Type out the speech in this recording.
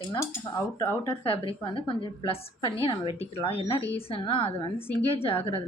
பார்த்திங்கன்னா outer fabric வந்து கொஞ்சம் ப்ளஸ் பண்ணி நம்ம வெட்டிக்கலாம். என்ன ரீசன்னா அது வந்து சிங்கேஜ் ஆகுறது.